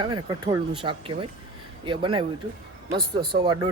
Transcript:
આવે ને, કઠોળનું શાક કહેવાય, એ બનાવ્યું હતું મસ્ત. 1.25.